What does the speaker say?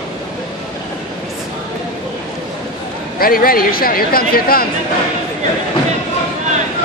Ready, ready. Here comes, here comes.